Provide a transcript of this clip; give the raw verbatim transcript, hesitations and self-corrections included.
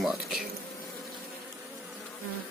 Матки.